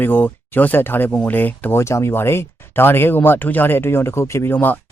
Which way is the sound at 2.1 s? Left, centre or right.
Left.